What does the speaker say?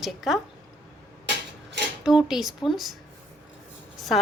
చెక్క, 2 tea spoons.